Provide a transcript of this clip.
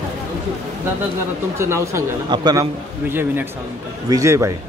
दादा, जरा तुमचं नाव सांगा ना. आपका नाम? विजय विनायक सावंत. विजय भाई.